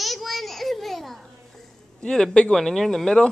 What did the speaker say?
Big one in the middle. You're the big one and you're in the middle?